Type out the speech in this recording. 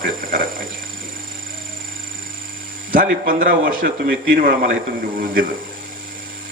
प्रयत्न करायला पाहिजे. झाली 15 वर्ष, तुम्ही तीन वेळा मला इथून निवडून दिलं.